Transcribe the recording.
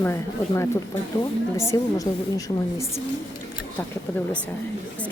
Одне тут пальто висіло, можливо, в іншому місці. Так, я подивлюся.